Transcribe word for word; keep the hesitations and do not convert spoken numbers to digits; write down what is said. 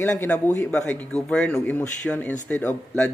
Ilang kinabuhi ba kay gi-govern og emosyon instead of logic.